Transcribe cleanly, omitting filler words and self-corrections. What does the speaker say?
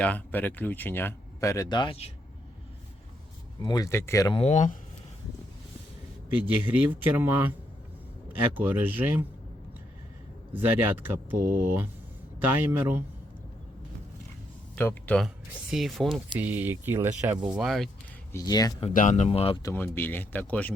Переключення передач, мультикермо, підігрів керма, екорежим, зарядка по таймеру. Тобто всі функції, які лише бувають, є в даному автомобілі. Також